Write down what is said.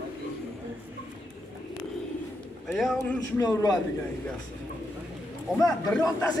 Oyog'i uzun shunday uradi degan egasi. Ammo birontasi.